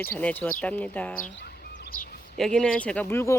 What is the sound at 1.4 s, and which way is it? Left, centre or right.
Bird, left.